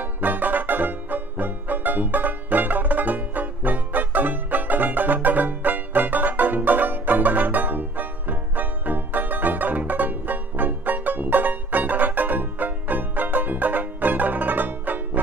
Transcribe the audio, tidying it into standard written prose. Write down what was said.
(no speech)